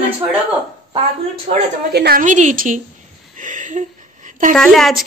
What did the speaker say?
ছোড়ো গো, পাগুলো ছোড়ো, তোমাকে নামিয়ে দিয়েছি। তাহলে আজকে।